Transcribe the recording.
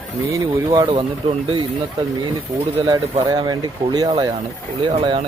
മീൻ ഒരുപാട് വന്നിട്ടുണ്ട്. ഇന്നത്തെ മീൻ കൂടുതലായിട്ട് പറയാൻ വേണ്ടി കൊളിയാളയാണ്.